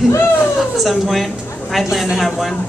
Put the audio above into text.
At some point. I plan to have one.